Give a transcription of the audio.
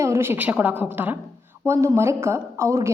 ಅವರು ಶಿಕ್ಷೆ ಕೊಡಕ್ಕೆ ಹೋಗ್ತಾರೆ. ಒಂದು ಮರಕ್ಕೆ ಅವ್ರಿಗೆ.